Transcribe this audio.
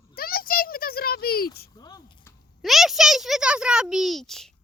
To my chcieliśmy to zrobić! My chcieliśmy to zrobić!